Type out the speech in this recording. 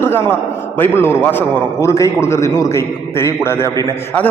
இருக்காங்களாம். பைபிளில் ஒரு வாசகம் வரும், ஒரு கை கொடுக்கறது இன்னொரு கை தெரியக்கூடாது அப்படின்னு. அதை.